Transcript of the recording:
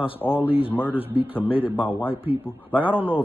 All these murders be committed by white people? Like, I don't know.